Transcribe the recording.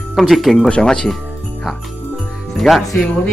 今次勁過上一次嚇。而家。笑嗰啲。